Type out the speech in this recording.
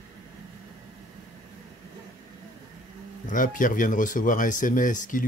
Voilà, Pierre vient de recevoir un SMS qui lui